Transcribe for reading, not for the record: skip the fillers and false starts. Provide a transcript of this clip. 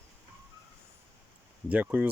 Дякую.